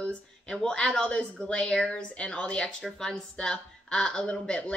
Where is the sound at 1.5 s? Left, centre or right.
Centre.